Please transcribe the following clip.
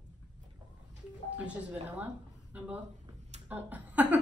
It's just vanilla on both. Oh.